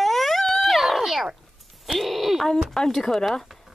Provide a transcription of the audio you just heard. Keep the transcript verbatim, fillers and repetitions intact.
Get out of here. I'm I'm Dakota.